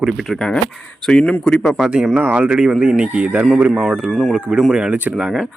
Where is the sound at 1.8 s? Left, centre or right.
Centre.